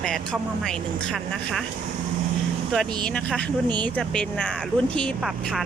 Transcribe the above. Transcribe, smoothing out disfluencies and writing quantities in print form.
8 เข้ามาใหม่ 1 คันนะคะ ตัวนี้นะคะ รุ่นนี้จะเป็นรุ่นที่ปรับฐาน